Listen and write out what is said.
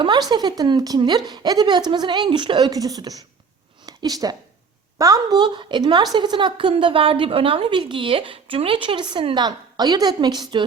Ömer Seyfettin kimdir? Edebiyatımızın en güçlü öykücüsüdür. İşte ben bu Ömer Seyfettin hakkında verdiğim önemli bilgiyi cümle içerisinden ayırt etmek istiyorsam.